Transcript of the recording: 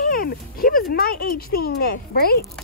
Him! He was my age singing this, right?